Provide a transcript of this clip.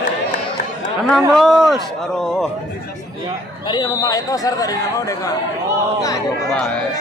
Tenang, Bos. Aduh. Tadi nama malah itu sar tadi nama udah enggak. Oh. Goblok bae.